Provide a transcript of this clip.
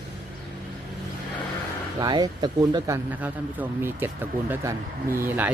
หลายตระกูลด้วยกันนะครับ ท่านผู้ชมมี7ตระกูลด้วยกัน มีหลาย